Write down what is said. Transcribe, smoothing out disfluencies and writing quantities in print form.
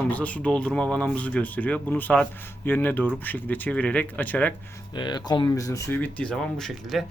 Su doldurma vanamızı gösteriyor. Bunu saat yönüne doğru bu şekilde çevirerek, açarak kombimizin suyu bittiği zaman bu şekilde.